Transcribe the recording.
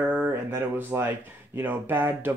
And then it was like, you know, bad.